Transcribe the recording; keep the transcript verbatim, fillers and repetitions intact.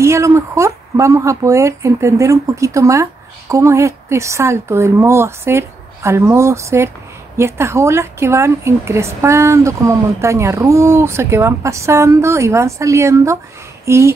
Y a lo mejor vamos a poder entender un poquito más cómo es este salto del modo hacer al modo ser y estas olas que van encrespando como montaña rusa, que van pasando y van saliendo y